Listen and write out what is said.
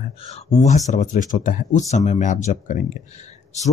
है वह सर्वश्रेष्ठ होता है। उस समय में आप जप करेंगे।